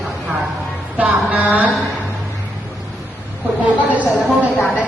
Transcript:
สำคัญจากนั้น คุณครูก็จะเชิญผู้อำนวยการได้